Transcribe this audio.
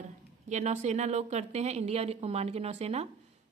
या नौसेना लोग करते हैं, इंडिया और ओमान के नौसेना।